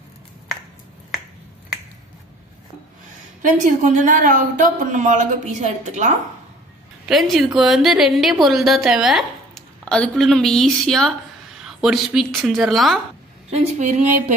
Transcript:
Friends, இது கொஞ்ச நேரம் ஆகட்டும், அப்புறம் நம்ம அழகாக பீஸாக எடுத்துக்கலாம். ஃப்ரெண்ட்ஸ், இதுக்கு வந்து ரெண்டே பொருள் தான் தேவை. அதுக்குள்ளே நம்ம ஈஸியாக ஒரு ஸ்வீட் செஞ்சிடலாம். ஃப்ரெண்ட்ஸ், இப்போ இருங்க, இப்போ.